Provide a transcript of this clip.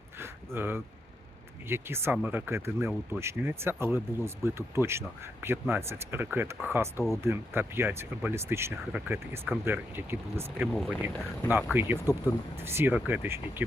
Які саме ракети, не уточнюється, але було збито точно 15 ракет Х-101 та 5 балістичних ракет «Іскандер», які були спрямовані на Київ. Тобто всі ракети, які